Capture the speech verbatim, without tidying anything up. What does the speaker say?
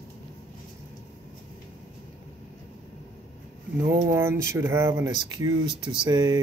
No one should have an excuse to say,